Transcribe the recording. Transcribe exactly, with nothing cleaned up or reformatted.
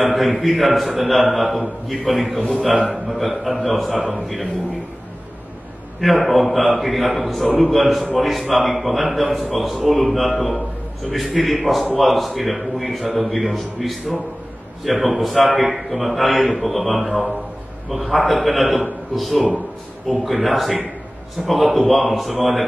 Ang kahimpitan sa tanan nga atong gipaningkamutan matag adlaw sa atong kinabuhi. Kaya paunta kini atong kasaulugan sa Kwaresma ang pangandam sa pagsaulog nato sa misteryo Pascual sa kinabuhi sa atong Ginoong Kristo, siya pagpasakit, kamatayon ug pagkabanhaw, maghatag kanato kusog ug kadasig sa pag-atubang sa mga.